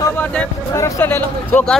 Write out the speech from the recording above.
तरफ से ले लो। वो।